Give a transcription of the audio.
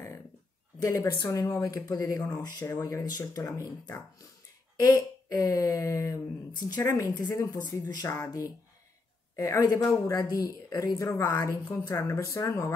Delle persone nuove che potete conoscere, voi che avete scelto la menta. E sinceramente siete un po' sfiduciati, avete paura di ritrovare, incontrare una persona nuova.